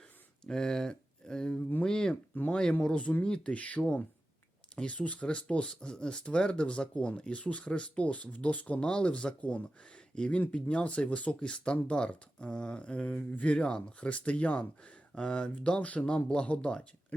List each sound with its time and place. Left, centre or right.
0.4 s speech: centre
2.8 s speech: left